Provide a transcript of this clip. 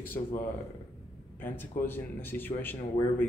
Six of Pentacles in the situation, wherever.